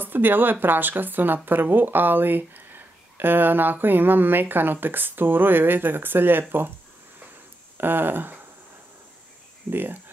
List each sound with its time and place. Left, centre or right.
0.0 s speech: right
7.7 s speech: right
9.7 s speech: right